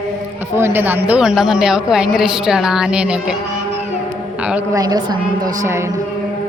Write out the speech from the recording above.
അപ്പോൾ എന്റെ നന്ദു കൊണ്ടുവന്നുണ്ടെങ്കിൽ അവൾക്ക് ഭയങ്കര ഇഷ്ടമാണ് ആനേനെയൊക്കെ. അവൾക്ക് ഭയങ്കര സന്തോഷമായിരുന്നു.